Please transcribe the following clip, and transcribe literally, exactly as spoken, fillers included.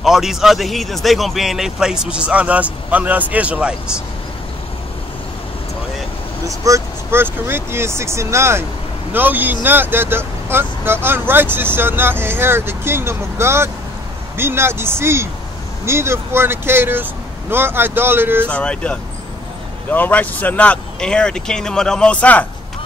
All these other heathens, they gonna be in their place, which is under us, under us Israelites. Go ahead. This first, First Corinthians six and nine. Know ye not that the, un, the unrighteous shall not inherit the kingdom of God? Be not deceived, neither fornicators, nor idolaters. It's all right there. The unrighteous shall not inherit the kingdom of the Most High.